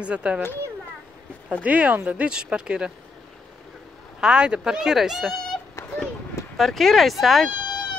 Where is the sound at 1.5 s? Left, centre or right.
Centre.